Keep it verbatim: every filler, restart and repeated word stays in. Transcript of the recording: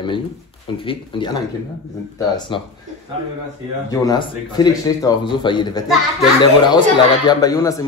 Emily und Gret und die anderen Kinder. Die sind, da ist noch Jonas hier. Jonas. Felix schläft da auf dem Sofa, jede Wette. Denn der wurde ausgelagert. Wir haben bei Jonas im